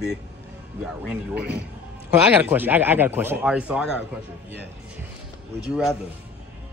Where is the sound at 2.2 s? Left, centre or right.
Centre.